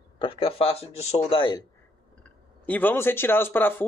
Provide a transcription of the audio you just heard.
Para ficar fácil de soldar ele. E vamos retirar os parafusos.